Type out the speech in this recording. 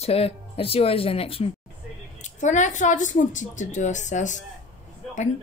2. Let's see what is the next one. For next one, I just wanted to do assist. Bing.